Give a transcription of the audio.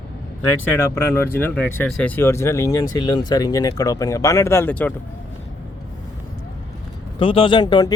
Right side apron original, right side chassis original, engine seal ఉంది sir. Engine ఎక్కడ open bonnet దాల్దే చోటు. 2020.